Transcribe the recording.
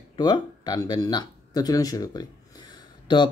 একটুও টানবেন না। তো চলুন শুরু করি। তো।